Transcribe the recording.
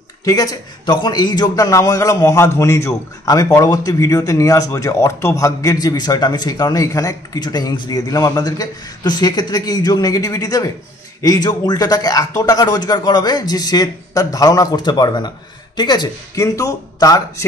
ঠিক আছে, তখন এই যোগটার নাম হয়ে গেল মহাধনী যোগ। আমি পরবর্তী ভিডিওতে নিয়ে আসবো যে অর্থভাগ্যের যে বিষয়টা, আমি সেই কারণে এখানে কিছুটা হিংস দিয়ে দিলাম আপনাদেরকে। তো সেক্ষেত্রে কি এই যোগ নেগেটিভিটি দেবে? এই যোগ উল্টে তাকে এত টাকা রোজগার করাবে যে সে তার ধারণা করতে পারবে না, ঠিক আছে। কিন্তু তার